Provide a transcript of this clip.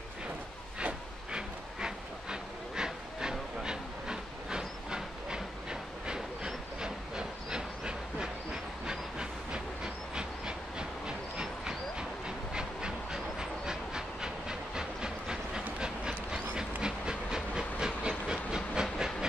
(no speech)